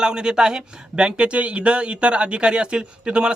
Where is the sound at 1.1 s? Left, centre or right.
Right.